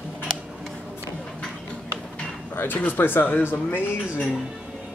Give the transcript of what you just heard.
Alright, check this place out. It is amazing.